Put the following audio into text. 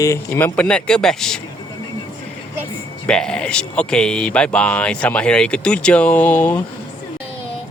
Iman penat ke Bash? Bash. Okay, bye-bye. Selamat Hari Raya ketujuh.